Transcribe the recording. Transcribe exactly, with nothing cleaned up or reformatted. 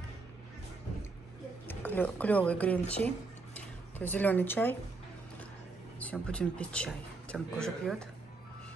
Клевый green tea. Это зеленый чай. Все, будем пить чай. Тёмка уже пьет.